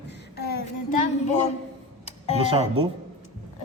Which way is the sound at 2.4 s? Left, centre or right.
Centre.